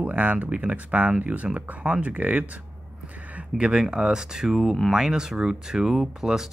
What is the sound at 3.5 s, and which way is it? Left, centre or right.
Speech, centre.